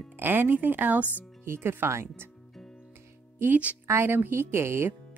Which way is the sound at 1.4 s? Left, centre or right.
Right.